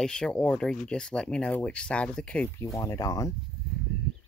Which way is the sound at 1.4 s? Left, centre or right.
Left.